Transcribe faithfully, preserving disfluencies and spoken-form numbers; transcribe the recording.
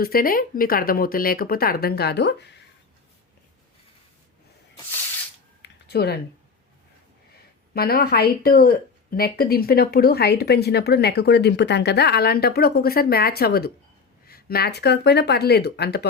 చూస్తేనే మీకు అర్థమవుతుంది, లేకపోతే అర్థం కాదు. చూడండి, మనం హైట్ నెక్ దింపినప్పుడు, హైట్ పెంచినప్పుడు నెక్ కూడా దింపుతాం కదా, అలాంటప్పుడు ఒక్కొక్కసారి మ్యాచ్ అవ్వదు. మ్యాచ్ కాకపోయినా పర్లేదు, అంత.